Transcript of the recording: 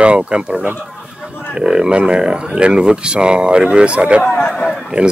Aucun problème. Même les nouveaux qui sont arrivés s'adaptent. Et nous